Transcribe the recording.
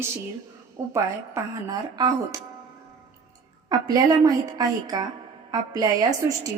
उपाय पाहणार आहोत. आपल्याला माहीत आहे का, आपल्या या सृष्टी.